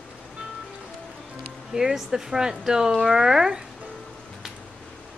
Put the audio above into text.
Here's the front door.